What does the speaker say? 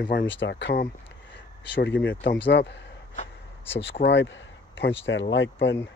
Environments.com. Be sure to give me a thumbs up, subscribe, punch that like button.